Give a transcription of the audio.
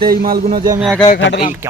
এই মালগুলো যে আমি একা একা খাটলাম।